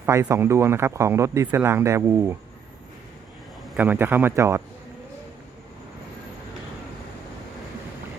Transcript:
ไฟ2ดวงนะครับของรถดีเซลรางแดวู กำลังจะเข้ามาจอด